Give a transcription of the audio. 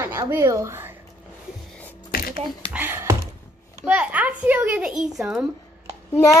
I will. Okay. But I still get to eat some. No.